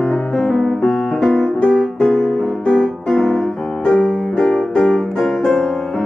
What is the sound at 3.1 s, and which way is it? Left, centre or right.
Piano, centre.